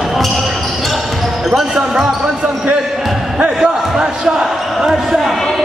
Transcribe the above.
Hey, run some, Brock. Run some, kid. Hey, Brock, last shot. Last shot.